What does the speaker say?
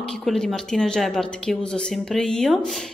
Quello di Martina Gebhardt che uso sempre io.